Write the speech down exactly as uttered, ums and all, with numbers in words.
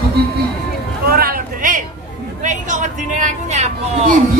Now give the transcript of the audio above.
Ora lho, Dek. Eh, kowe iki kok wedine aku nyapo? Iki.